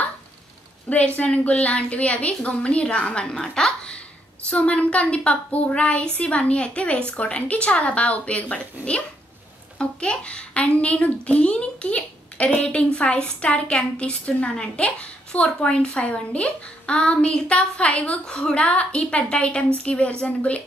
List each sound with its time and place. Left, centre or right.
0.8 s a child's voice: left
4.5 s a child's voice: left